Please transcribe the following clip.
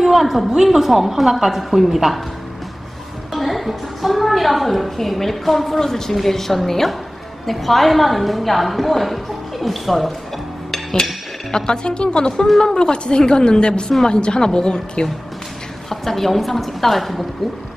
고유한 저 무인도 섬 하나까지 보입니다. 저는 도착 첫날이라서 이렇게 welcome fruit를 준비해 주셨네요. 근데 과일만 있는 게 아니고 여기 쿠키도 있어요. 네. 약간 생긴 거는 홈런볼 같이 생겼는데 무슨 맛인지 하나 먹어볼게요. 갑자기 영상 찍다가 이렇게 먹고.